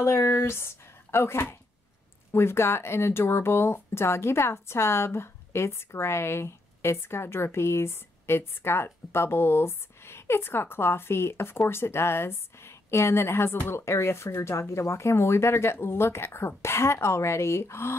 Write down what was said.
Okay, we've got an adorable doggy bathtub. It's gray. It's got drippies. It's got bubbles. It's got claw feet. Of course it does. And then it has a little area for your doggy to walk in. Well, we better get look at her pet already.